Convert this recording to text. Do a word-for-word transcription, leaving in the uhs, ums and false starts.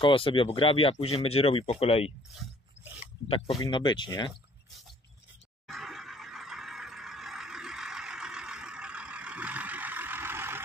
Koło sobie obgrabi, a później będzie robił po kolei. Tak powinno być, nie?